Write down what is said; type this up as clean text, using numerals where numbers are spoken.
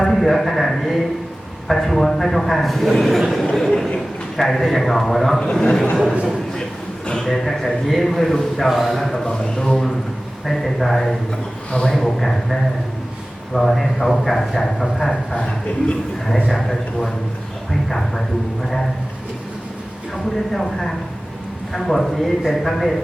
ที่เหลือขนาดนี้ประชวรพระเจ้าค่ะ ไก่ได้อย่างเหงาเนาะ แต่ถ้าจะยิ้มให้ลุงจอแล้วก็บอกลุงไม่เป็นไร เอาไว้โอกาสหน้า รอให้เขากลับจากประพาสป่า หายจากประชวรค่อยกลับมาดูก็ได้ พระพุทธเจ้าค่ะ ทั้งหมดนี้เป็นพระเมต